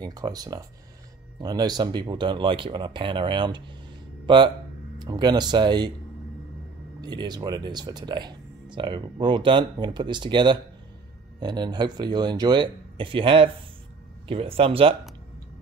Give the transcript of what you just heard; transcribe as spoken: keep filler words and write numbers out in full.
Close enough. I know some people don't like it when I pan around, but I'm gonna say it is what it is for today. So we're all done. I'm gonna put this together and then hopefully you'll enjoy it. If you have, give it a thumbs up.